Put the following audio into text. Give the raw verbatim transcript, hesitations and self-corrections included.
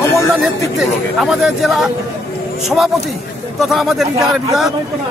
অমলদার নেতৃত্বে আমাদের জেলা সভাপতি তথা আমাদের ইটাহার বিধায়ক।